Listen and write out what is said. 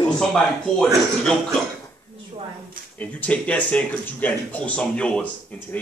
Or somebody poured into your cup. That's right. And you take that same cup you got and you pour some of yours into their.